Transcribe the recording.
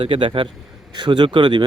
দেখার সুযোগ করে দিবেন।